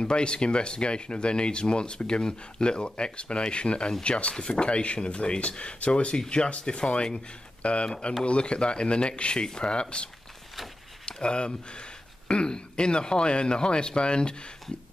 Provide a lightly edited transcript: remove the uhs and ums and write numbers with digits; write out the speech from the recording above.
Basic investigation of their needs and wants, but given little explanation and justification of these. So obviously justifying, and we'll look at that in the next sheet perhaps. In the high end, the highest band,